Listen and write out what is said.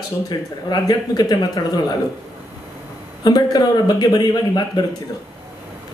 ಅಂತ ಹೇಳ್ತಾರೆ. ಅವ್ರ ಆಧ್ಯಾತ್ಮಿಕತೆ ಮಾತಾಡಿದ್ರಲ್ಲ ಅದು. ಅಂಬೇಡ್ಕರ್ ಅವರ ಬಗ್ಗೆ ಬರೆಯುವಾಗ ಈ ಮಾತು ಬರುತ್ತಿದ್ದು.